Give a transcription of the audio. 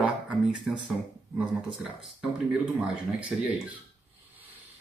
A minha extensão nas notas graves. Então, primeiro do Maggio, né, que seria isso.